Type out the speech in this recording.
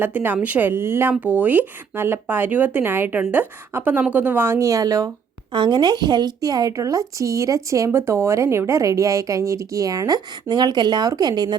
വെള്ളത്തിന്റെ അംശം എല്ലാം പോയി നല്ല പരുവത്തിനായിട്ടുണ്ട്. അപ്പം നമുക്കൊന്ന് വാങ്ങിയാലോ? അങ്ങനെ ഹെൽത്തി ആയിട്ടുള്ള ചീര ചേമ്പ് തോരൻ ഇവിടെ റെഡിയായി കഴിഞ്ഞിരിക്കുകയാണ്. നിങ്ങൾക്കെല്ലാവർക്കും എന്റെ ഇന്നത്തെ